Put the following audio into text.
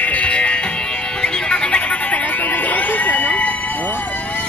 Ça va changer de registre là, non?